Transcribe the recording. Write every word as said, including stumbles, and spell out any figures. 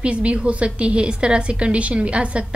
भी हो सकती है, इस तरह से कंडीशन भी आ सकता।